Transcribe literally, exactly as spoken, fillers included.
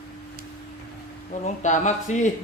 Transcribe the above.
ว่าหลวงตามักสี่